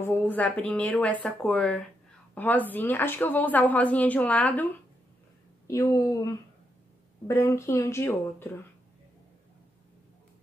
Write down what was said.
Vou usar primeiro essa cor rosinha. Acho que eu vou usar o rosinha de um lado e o branquinho de outro.